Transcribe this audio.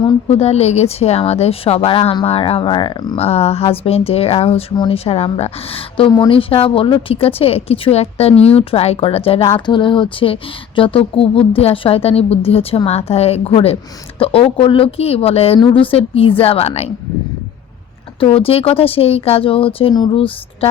এমন ক্ষুধা লেগেছে আমাদের সবার, আমার আমার হাজবেন্ডের আর হচ্ছে মনীষার আমরা। তো মনীষা বলল ঠিক আছে কিছু একটা নিউ ট্রাই করা যায়। রাত হলে হচ্ছে যত কুবুদ্ধি আর শয়তানি বুদ্ধি হচ্ছে মাথায় ঘোরে। তো ও করলো কি, বলে নুডলসের পিৎজা বানাই। তো যে কথা সেই কাজ, ও হচ্ছে নুডলসটা।